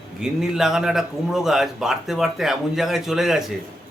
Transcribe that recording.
গিন্নির লাগানো একটা কুমড়ো গাছ বাড়তে বাড়তে এমন জায়গায় চলে গেছে।